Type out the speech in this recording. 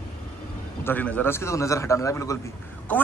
उधर ही नजर है उसकी, तो नजर हटाना है बिल्कुल भी। कौन?